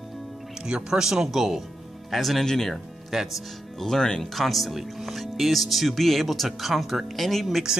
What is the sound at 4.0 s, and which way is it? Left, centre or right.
Speech, left.